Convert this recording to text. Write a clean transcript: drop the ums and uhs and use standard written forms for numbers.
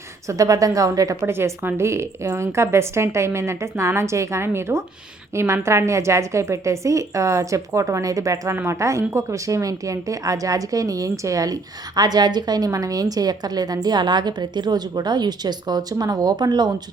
శుద్ధబద్ధంగా ఉండేటప్పుడే చేసుకోండి. ఇంకా బెస్ట్ అయిన టైం ఏంటంటే స్నానం చేయగానే మీరు ఈ మంత్రాన్ని ఆ జాజికాయ పెట్టేసి చెప్పుకోవటం అనేది బెటర్ అనమాట. ఇంకొక విషయం ఏంటి అంటే ఆ జాజికాయని ఏం చేయాలి? ఆ జాజికాయని మనం ఏం చేయక్కర్లేదండి, అలాగే ప్రతిరోజు కూడా యూజ్ చేసుకోవచ్చు. మనం ఓపెన్లో ఉంచు.